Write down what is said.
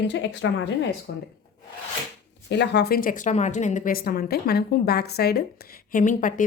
Inch extra margin వేసుకోండి. ఇలా half inch extra margin ఎందుకు వేస్తామంటే మనకు back side hemming పట్టి.